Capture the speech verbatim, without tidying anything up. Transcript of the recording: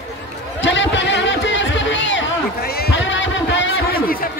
चलिए, तालियां होना चाहिए इसके लिए।